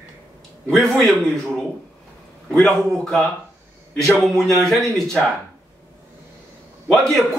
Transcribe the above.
Ngo ivuye mu ijuru, ngo irahubuka ija mu nyanja nini cyane. Wagiye.